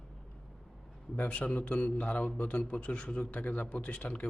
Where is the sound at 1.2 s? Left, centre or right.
Left.